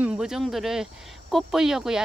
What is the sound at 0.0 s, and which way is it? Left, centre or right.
Speech, centre.